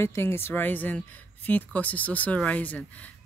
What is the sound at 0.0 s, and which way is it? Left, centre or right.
Speech, left.